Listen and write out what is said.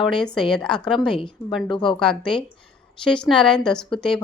Seyed Akram Bhai, Bandubhau Kagde, Sheshnarayan Daspute.